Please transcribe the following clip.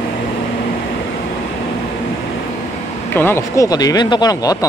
今日なんか福岡でイベントかなんかあった。